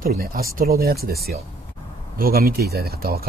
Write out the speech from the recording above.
トルね、アストロのやつですよ。動画見ていただいた方はわか